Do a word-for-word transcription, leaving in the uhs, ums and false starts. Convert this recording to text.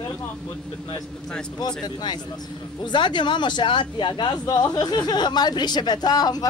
Pod petnajst Pod petnajst. V ozadju imamo še Atija, gazdo, malo prišepeta, ampak.